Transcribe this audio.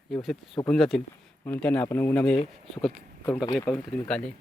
व्यवस्थित सुकून जातील, म्हणून त्यांना आपण उन्हामध्ये सुकत करून टाकले. पाहू शकता तुम्ही कांदे.